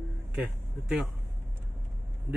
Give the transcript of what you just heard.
Okey, tengok.